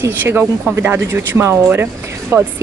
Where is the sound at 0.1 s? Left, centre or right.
Right.